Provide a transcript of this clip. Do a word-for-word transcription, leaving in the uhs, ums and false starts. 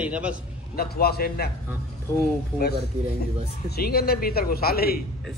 ना बस नथुआ से ना। हाँ, फू फू करती रहेंगी बस। सींगन ने भीतर घुसा ले ही।